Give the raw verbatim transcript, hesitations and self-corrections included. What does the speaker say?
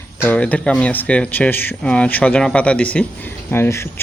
তো এদেরকে আমি আজকে হচ্ছে সজনা পাতা দিছি।